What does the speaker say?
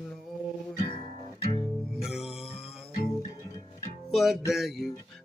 No, no. What that you.